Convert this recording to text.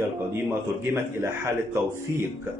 القديمة ترجمت إلى حالة توثيق.